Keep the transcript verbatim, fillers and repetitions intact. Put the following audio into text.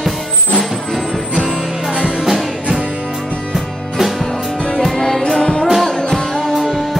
Dead or alive.